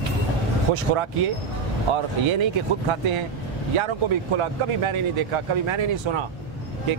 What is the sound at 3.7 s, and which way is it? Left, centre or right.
Speech, right.